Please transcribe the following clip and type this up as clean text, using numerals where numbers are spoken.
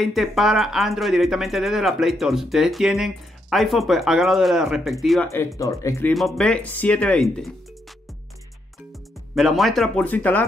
Para Android directamente desde la Play Store. Si ustedes tienen iPhone, pues háganlo de la respectiva Store. Escribimos B720. Me la muestra, pulso instalar.